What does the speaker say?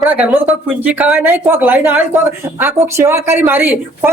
આપણા ઘરમાં તો કોઈ ફૂંચી ખાવાય નહીં, કોક લઈને આવે, કોક આ કોક સેવા કરી મારી.